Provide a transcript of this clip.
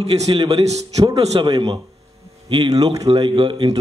केसीले पनि छोटो समयमा he looked like.